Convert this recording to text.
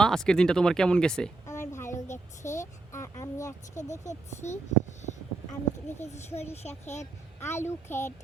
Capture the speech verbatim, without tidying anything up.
আজকের দিনটা তোমার কেমন গেছে? আমার ভালো গেছে। আমি আজকে দেখেছি, আমি দেখেছি সরিষা ক্ষেত, আলু ক্ষেত।